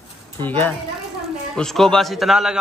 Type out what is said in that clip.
ठीक है, उसको बस इतना लगा।